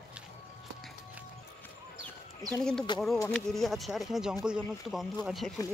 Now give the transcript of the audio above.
এখানে কিন্তু বড় অনেক এরিয়া আছে, আর এখানে জঙ্গল জন্য একটু গন্ধ আছে ফুলের।